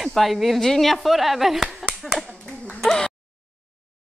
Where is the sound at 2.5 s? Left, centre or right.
Centre.